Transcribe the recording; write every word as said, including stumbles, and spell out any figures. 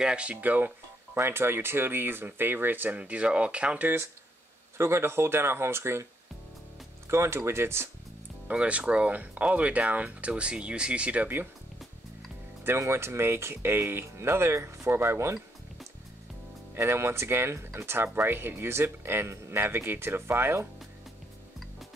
Can actually go right into our utilities and favorites, and these are all counters. So we're going to hold down our home screen, go into widgets, and we're going to scroll all the way down till we see U C C W. Then we're going to make a, another four by one, and then once again on the top right hit U zip and navigate to the file.